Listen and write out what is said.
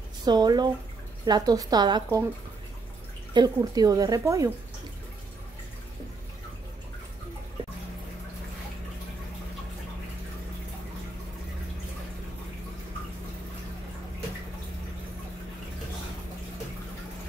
Solo la tostada con el curtido de repollo.